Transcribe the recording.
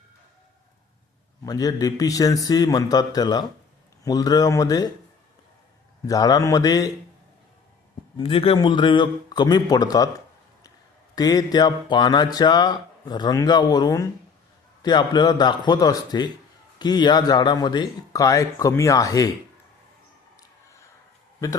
म्हणजे डेफिशियन्सी म्हणतात त्याला. मूलद्रव्यामध्ये झाडांमध्ये जे काही मूलद्रव्य कमी पडतात ते त्या पानाच्या रंगावरून ते आपल्याला दाखवत असते की या झाडामध्ये काय कमी आहे.